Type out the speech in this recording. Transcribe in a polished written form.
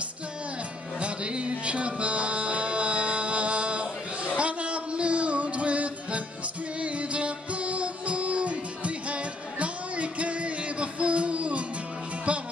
Stare at each other. And I've looned with the street at the moon, behaved like a buffoon. But